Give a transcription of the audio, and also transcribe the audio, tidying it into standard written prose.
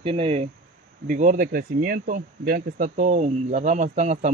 Tiene vigor de crecimiento, vean que está todo, las ramas están hasta